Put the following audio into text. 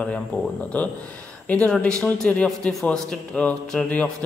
പറയാൻ പോകുന്നത്. In the traditional theory of the first theory of the